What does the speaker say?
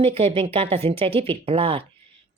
ไม่เคยเป็นการตัดสินใจที่ผิดพลาด